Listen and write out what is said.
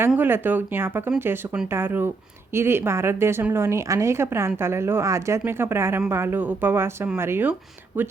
రంగులతో జ్ఞాపకం చేసుకుంటారు. ఇది భారతదేశంలోని అనేక ప్రాంతాలలో ఆధ్యాత్మిక ప్రారంభాలు, ఉపవాసం మరియు.